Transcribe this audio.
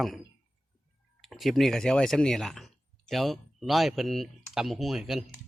คลิปนี้ก็เสียไว้ส่ำนี้ล่ะ เดี๋ยวรอให้เพิ่นตำบักหุ่งให้กัน